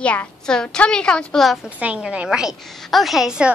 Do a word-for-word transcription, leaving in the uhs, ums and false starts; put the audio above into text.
Yeah, so tell me in the comments below if I'm saying your name right. Okay, so.